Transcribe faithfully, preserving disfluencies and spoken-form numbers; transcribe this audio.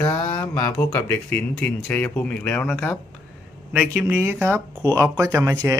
ครับมาพบกับเด็กศิลป์ถิ่นชัยภูมิอีกแล้วนะครับ ในคลิปนี้ครับครูออฟก็จะมาแชร์